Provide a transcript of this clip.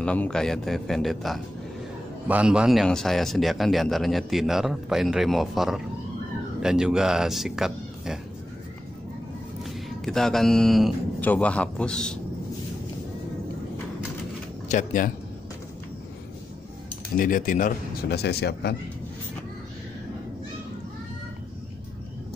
Helm KYT Vendetta. Bahan-bahan yang saya sediakan diantaranya thinner, paint remover, dan juga sikat ya. Kita akan coba hapus catnya. Ini dia thinner, sudah saya siapkan.